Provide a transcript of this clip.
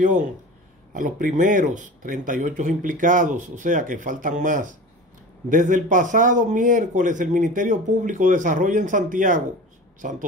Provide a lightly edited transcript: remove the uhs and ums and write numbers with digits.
A los primeros 38 implicados, o sea que faltan más. Desde el pasado miércoles, el Ministerio Público desarrolla en Santiago, Santo